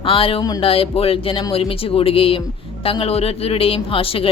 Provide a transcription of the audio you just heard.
ആരവമുണ്ടായപ്പോൾ ജനം ഒരുമിച്ച് കൂടുകയും തങ്ങൾ ഓരോരുത്തരുടെയും ഭാഷകൾ.